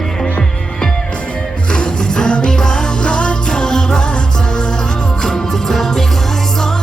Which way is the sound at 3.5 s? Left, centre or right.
Left.